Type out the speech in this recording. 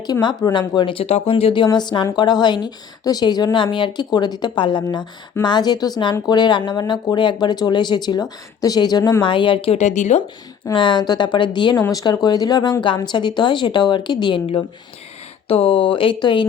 কি মা প্রণাম করে নিচ্ছে। তখন যদিও আমার স্নান করা হয়নি, তো সেই জন্য আমি আর কি করে দিতে পারলাম না। মা যেহেতু স্নান করে রান্নাবান্না করে একবারে চলে এসেছিলো, তো সেই জন্য মাই আর কি ওটা দিল। তো তারপরে দিয়ে নমস্কার করে দিল এবং গামছা দিতে হয় সেটাও আর কি দিয়ে নিল। তো এই।